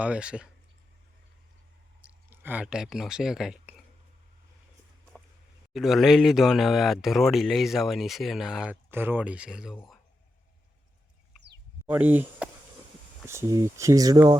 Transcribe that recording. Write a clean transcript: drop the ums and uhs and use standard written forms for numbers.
આવે છે. આ ટાઈપનો છે કાંઈક. ખીજડો લઈ લીધો અને હવે આ ધરોડી લઈ જવાની છે અને આ ધરોડી છે, જુઓ. ધરોડી, પછી ખીજડો.